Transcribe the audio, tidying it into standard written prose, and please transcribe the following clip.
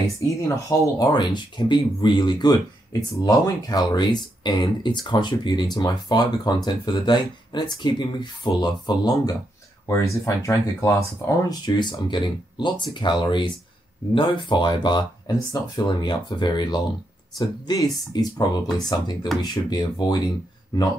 Eating a whole orange can be really good. It's low in calories and it's contributing to my fiber content for the day, and it's keeping me fuller for longer. Whereas if I drank a glass of orange juice, I'm getting lots of calories, no fiber, and it's not filling me up for very long. So this is probably something that we should be avoiding, not